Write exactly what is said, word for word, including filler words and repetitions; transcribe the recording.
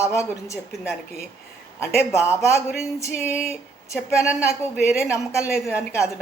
బాబా గురించి చెప్పిన దానికి, అంటే బాబా గురించి చెప్పానని నాకు వేరే నమ్మకం లేదు అని కాదు.